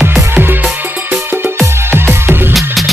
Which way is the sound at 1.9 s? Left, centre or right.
Right.